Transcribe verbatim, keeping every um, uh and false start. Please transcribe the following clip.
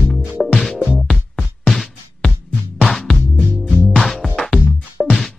(no speech)